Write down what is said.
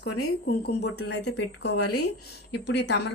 కుంకుమ బొట్టులను అయితే పెట్టుకోవాలి. ఇప్పుడు ఈ.